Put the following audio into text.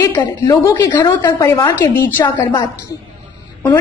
लेकर लोगों के घरों तक परिवार के बीच जाकर बात की।